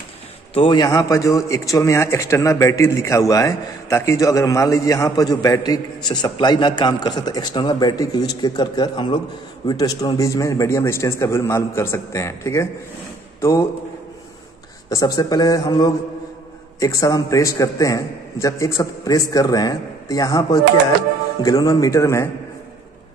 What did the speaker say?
तो यहाँ पर जो एक्चुअल में यहाँ एक्सटर्नल बैटरी लिखा हुआ है, ताकि जो अगर मान लीजिए यहाँ पर जो बैटरी से सप्लाई ना काम कर सकता, एक्सटर्नल बैटरी को यूज कर कर हम लोग व्हीटस्टोन ब्रिज में मीडियम रेजिस्टेंस का वैल्यू मालूम कर सकते हैं। ठीक है, तो सबसे पहले हम लोग एक साथ हम प्रेस करते हैं। जब एक साथ प्रेस कर रहे हैं तो यहाँ पर क्या है, गैल्वेनोमीटर में।